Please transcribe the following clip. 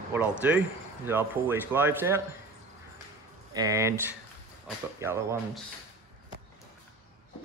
What I'll do is I'll pull these globes out, and I've got the other ones.